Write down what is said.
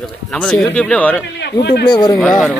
நம்ம யூடியூப்லேயே வரும். யூடியூப்லேயே வருங்களா?